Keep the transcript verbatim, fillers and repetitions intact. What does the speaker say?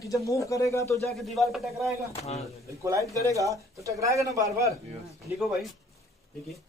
कि जब मूव करेगा तो जाके दीवार पे टकराएगा, कोलाइड करेगा तो टकराएगा ना बार बार। लिखो भाई, देखिए।